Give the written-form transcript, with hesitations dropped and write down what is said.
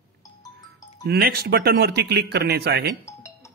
Next बटनवरती click करण्याचं आहे.